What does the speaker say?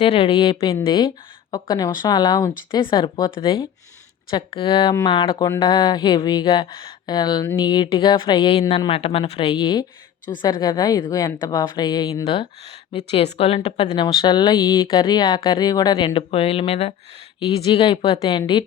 Ready అయిపోయింది. ఒక్క నిమిషం అలా ఉంచితే సరిపోతుంది. చక్కగా మాడకుండా హెవీగా నీట్గా ఫ్రై అయిందనమాట మన ఫ్రై. చూసారు కదా, ఇదిగో ఎంత బాగా ఫ్రై అయిందో. మీరు చేసుకోవాలంటే 10 నిమిషాల్లో ఈ కర్రీ ఆ కర్రీ కూడా రెండు పొయ్యిల మీద ఈజీగా అయిపోతాయండి.